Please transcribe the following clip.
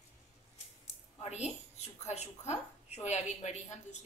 और ये सूखा सूखा सोयाबीन बड़ी हम दूसरी।